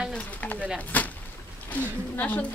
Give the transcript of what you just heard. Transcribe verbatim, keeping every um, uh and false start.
Звукоизоляция. Наш.